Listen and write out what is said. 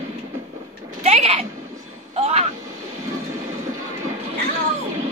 Dang it! Ah! No!